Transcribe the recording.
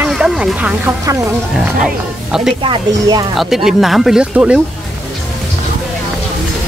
มันก็เหมือนทางเขาทำนั้น เอาติด บรรยากาศดีอ่ะ เอาติดริมน้ำไปเลือกโต๊ะเร็ว